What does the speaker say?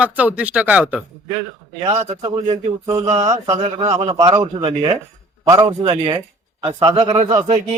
मागचं उद्दिष्ट काय होतं? या दत्तगुरु जयंती उत्सवाला साजरा करण्याला आम्हाला 12 वर्ष झाली आहे, 12 वर्ष झाली आहे. आणि साजरा करण्याचं असं आहे की.